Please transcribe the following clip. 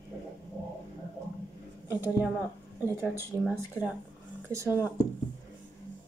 E togliamo le tracce di maschera che sono.